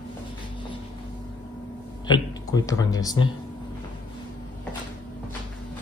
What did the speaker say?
はい、こういった感じですね。